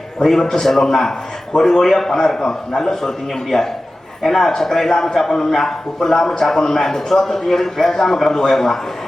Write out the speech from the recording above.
குறைவற்ற செல்வம்னா கோடி கோடியாக பணம் இருக்கும், நல்ல சோறு திங்க முடியாது. ஏன்னா சர்க்கரை இல்லாமல் சாப்பிடணும்னா, உப்பு இல்லாமல் சாப்பிடணும்னா, இந்த சோத்தை திங்கிறதுக்கு பேசாமல் கடந்து போயிடலாம்.